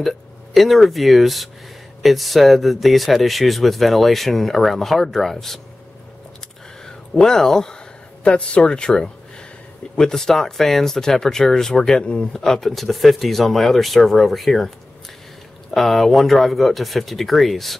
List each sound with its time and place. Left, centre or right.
0.6 s speech: centre
7.2 s speech: centre
8.2 s speech: left
12.4 s speech: centre
15.7 s speech: centre